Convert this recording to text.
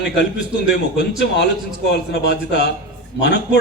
కల్పిస్తుందేమో కొంచెం ఆలోచించుకోవాల్సిన బాధ్యత మనకు కూడా.